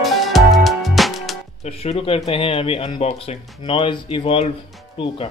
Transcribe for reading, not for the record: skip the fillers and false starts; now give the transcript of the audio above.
तो शुरू करते हैं अभी unboxing noise evolve 2 का।